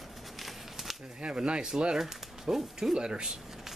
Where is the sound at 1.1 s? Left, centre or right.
Right.